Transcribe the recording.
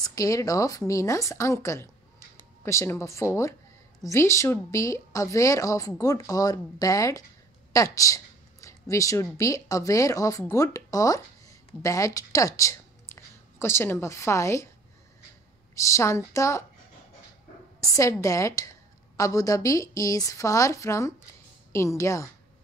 Scared of Meena's uncle. Question number 4. We should be aware of good or bad touch. We should be aware of good or bad touch. Question number 5. Shanta said that Abu Dhabi is far from India.